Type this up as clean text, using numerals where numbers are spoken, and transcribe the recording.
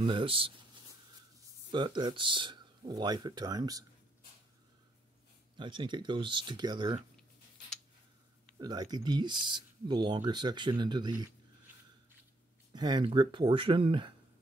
This, but that's life at times. I think it goes together like this, the longer section into the hand grip portion.